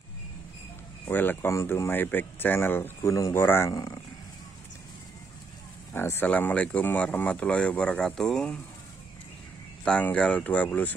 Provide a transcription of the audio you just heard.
Welcome to my back channel Gunung Borang. Assalamualaikum warahmatullahi wabarakatuh. Tanggal 29.